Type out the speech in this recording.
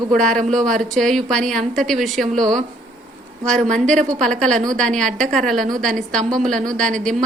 గుడారంలో వారు చేయు పని అంతటి విషయంలో వారు మందిరపు పలకలను, దాని అడ్డకర్రలను, దాని స్తంభములను, దాని దిమ్మ.